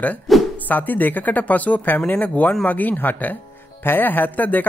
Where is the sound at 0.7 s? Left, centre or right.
Left.